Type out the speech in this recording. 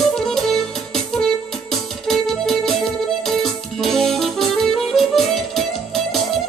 (no speech)